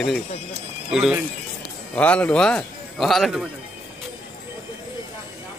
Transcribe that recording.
वाह लड्डू, वाह वाह लड्डू।